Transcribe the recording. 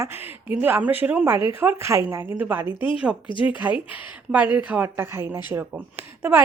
কিন্তু আমরা সেরকম বাইরের খাবার খাই না, কিন্তু বাড়িতেই সব কিছুই খাই, বাইরের খাবারটা খাই না সেরকম। তো।